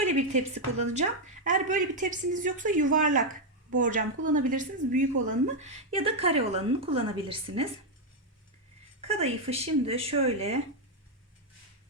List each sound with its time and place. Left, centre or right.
0.0 s a woman's voice: centre
9.0 s a woman's voice: centre